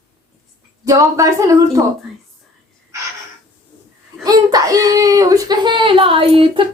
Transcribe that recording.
Cevap versene hırto. İnta uşka helayı.